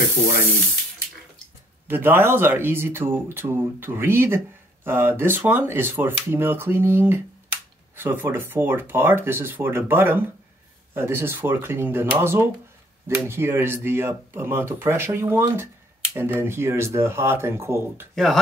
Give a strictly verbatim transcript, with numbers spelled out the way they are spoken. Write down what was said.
For what I need. The dials are easy to, to, to read. Uh, this one is for female cleaning. So for the forward part, this is for the bottom. Uh, this is for cleaning the nozzle. Then here is the uh, amount of pressure you want. And then here's the hot and cold. Yeah.